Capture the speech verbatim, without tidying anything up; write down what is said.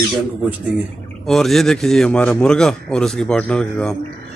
ठीक है, उनको कुछ नहीं है। और ये देखिए जी हमारा मुर्गा और उसकी पार्टनर का काम।